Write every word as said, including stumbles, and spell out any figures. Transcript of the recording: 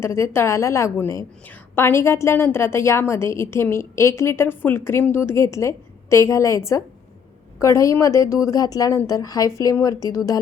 तर ते तळाला लागू नये. पाणी घातल्यानंतर आता यामध्ये इथे मी एक लिटर फुल क्रीम दूध घेतले, ते घालायचं. कढईमध्ये दूध घातल्यानंतर हाय फ्लेमवरती दुधाला.